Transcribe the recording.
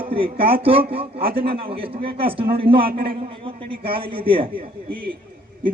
ಕಾತು ಅದನ್ನ ನಮ್ಗೆ ಎಷ್ಟು ಬೇಕೋ ಅಷ್ಟು ನೋಡಿ. ಇನ್ನೂ ಆ ಕಡೆ 50 ಅಡಿ ಗಾಳಿ ಇದೆ. ಈ.